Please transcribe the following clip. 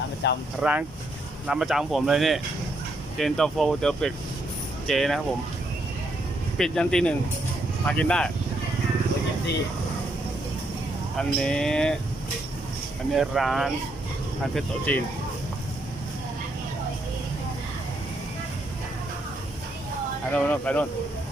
ร้านประจ ร้านประจำของผมเลยนี่ เจนตาโฟเตี๋ยวเป็ด เจนะครับผม ปิดยันตี 1มากินได้ ำไปกินที่ อันนี้ร้าน พันเพชรโตะจีน ไปโน่นไปโน่น